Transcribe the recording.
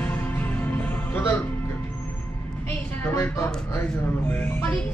Total, Ay, isa na lang to. kamay pa. Ay, isa na lang ba yan? Palinis.